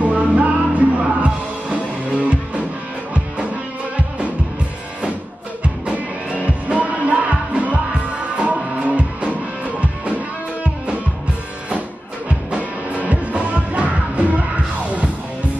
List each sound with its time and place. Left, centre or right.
0.0 s music: right
6.4 s music: right
12.3 s music: right